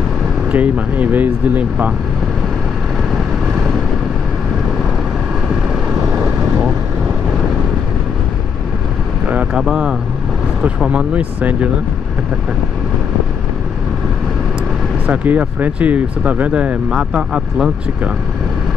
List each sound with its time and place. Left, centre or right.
0.5 s speech: centre
9.2 s vehicle: centre
9.6 s speech: centre
15.0 s speech: right